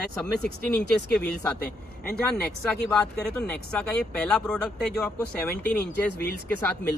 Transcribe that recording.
सब में 16 इंचेस के व्हील्स आते हैं। एंड जहाँ नेक्सा की बात करें तो नेक्सा का ये पहला प्रोडक्ट है जो आपको 17 इंचेस व्हील्स के साथ मिलता।